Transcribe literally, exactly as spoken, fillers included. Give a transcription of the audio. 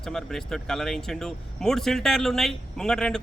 Customer brush తోటి colour వేయించిండు. మూడు సిల్ టైర్లు ఉన్నాయి. ముంగట రెండు.